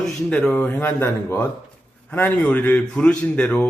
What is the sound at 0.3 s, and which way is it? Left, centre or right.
Speech, centre.